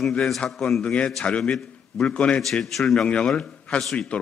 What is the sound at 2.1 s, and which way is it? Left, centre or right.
A man's voice, centre.